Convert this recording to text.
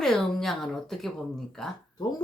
음양은 어떻게 봅니까?